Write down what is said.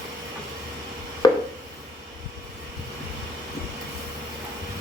(no speech)